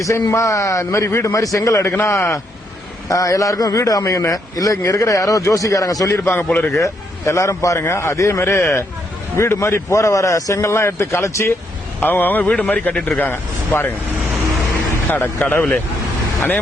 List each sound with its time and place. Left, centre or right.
0.0 s a man's voice: left
1.9 s a man's voice: left
3.1 s a man's voice: left
6.1 s a man's voice: left
6.8 s a man's voice: left
12.0 s speech: left
12.5 s speech: centre
13.2 s speech: left
15.1 s speech: left